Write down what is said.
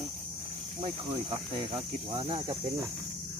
ไม่เคยครับแต่ก็คิดว่าน่าจะเป็น